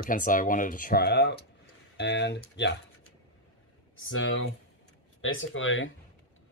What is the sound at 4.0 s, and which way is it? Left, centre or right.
Speech, left.